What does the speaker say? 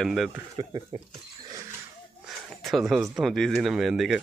अंदर। तो दोस्तों जिस दिन मेहंदी का।